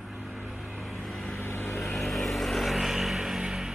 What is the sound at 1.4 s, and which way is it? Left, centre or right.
Vehicle, left.